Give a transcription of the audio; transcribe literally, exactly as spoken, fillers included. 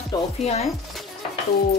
टॉफ़ियाँ हैं, तो।